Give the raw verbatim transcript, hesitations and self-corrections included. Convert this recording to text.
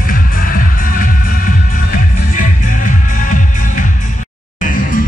(no speech)